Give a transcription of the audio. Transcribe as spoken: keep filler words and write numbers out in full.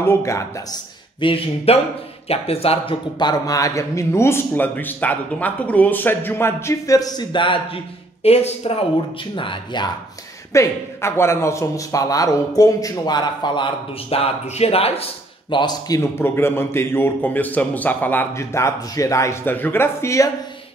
Catalogadas. Veja então que, apesar de ocupar uma área minúscula do estado do Mato Grosso, é de uma diversidade extraordinária. Bem, agora nós vamos falar ou continuar a falar dos dados gerais. Nós que no programa anterior começamos a falar de dados gerais da geografia.